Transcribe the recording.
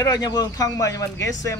Rồi nhà vườn thân mời mình ghé xem.